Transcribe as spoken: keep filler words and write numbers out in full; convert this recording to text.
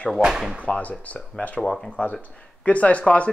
Walk-in closet. So master walk-in closets. Good size closet.